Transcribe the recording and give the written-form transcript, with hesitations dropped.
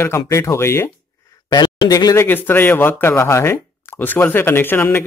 Complete हो गई है। पहले हम देख लेते हैं किस तरह ये वर्क कर रहा है, उसके बाद से कनेक्शन हमने।